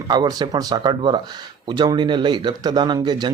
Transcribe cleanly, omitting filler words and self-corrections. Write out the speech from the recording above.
આ વર્ષે પણ શાખા દ્વારા ઉજવણીને લઈ રક્તદાન અંગે જન